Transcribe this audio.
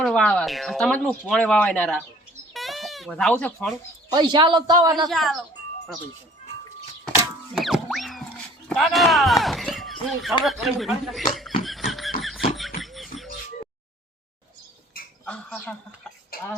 વાળવા અને તમે જ હું પોણે વાળવાય ના રાખું. વધાવું છે ફોન. પૈસા લો તાવા. પૈસા આલો. પણ પૈસા કાકા, હું તમને.